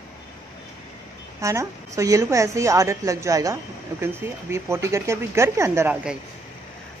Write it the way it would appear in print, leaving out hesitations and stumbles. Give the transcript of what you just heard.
है ना। सो ये लोग को ऐसे ही आदत लग जाएगा। You can see अभी पोटी करके अभी घर के अंदर आ गई।